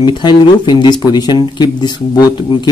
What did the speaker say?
Methyl group in this position, keep this both.